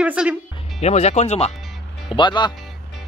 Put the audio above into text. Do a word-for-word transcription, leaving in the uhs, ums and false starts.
Veselim. Gremo zdaj Konzuma. Oba dva.